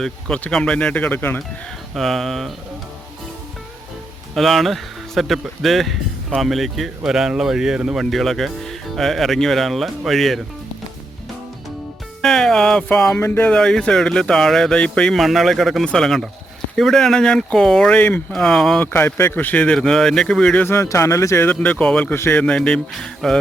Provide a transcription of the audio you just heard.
കുറച്ച് കംപ്ലൈന്റ് ആയിട്ട് കിടക്കുകയാണ്. അതാണ് സെറ്റപ്പ്. ഇത് ഫാമിലേക്ക് വരാനുള്ള വഴിയായിരുന്നു, വണ്ടികളൊക്കെ ഇറങ്ങി വരാനുള്ള വഴിയായിരുന്നു. ഫാമിന്റെ ഈ സൈഡിൽ താഴെ ഇപ്പോൾ ഈ മണ്ണളെ കിടക്കുന്ന സ്ഥലം കണ്ടോ, ഇവിടെയാണ് ഞാൻ കോഴയും കയ്പ കൃഷി ചെയ്തിരുന്നത്. അതിന്റെയൊക്കെ വീഡിയോസ് ചാനലിൽ ചെയ്തിട്ടുണ്ട്. കോവൽ കൃഷി ചെയ്യുന്നതിന്റെയും.